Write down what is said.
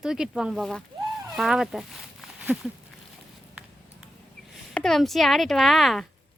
தூக்கிட்டு போங்க பாவா பாவத்தை. வம்சி ஆடிட்டு வா.